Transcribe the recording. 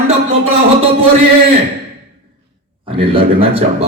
मंडप मोकळा होतो पोरी. आणि लग्नाच्या.